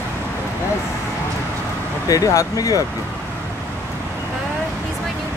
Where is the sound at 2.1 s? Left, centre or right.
Left.